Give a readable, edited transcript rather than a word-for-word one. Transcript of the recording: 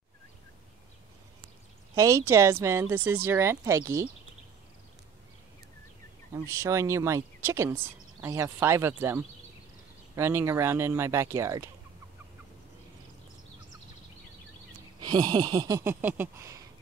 Hey Jasmine, this is your Aunt Peggy. I'm showing you my chickens. I have 5 of them running around in my backyard.